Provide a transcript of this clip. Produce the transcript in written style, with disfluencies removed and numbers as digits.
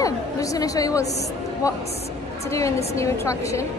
We're just going to show you what's to do in this new attraction.